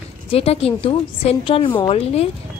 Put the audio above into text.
যেটা কিন্তু সেন্ট্রাল মলের।